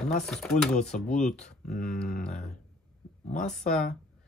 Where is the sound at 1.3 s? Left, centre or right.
Left.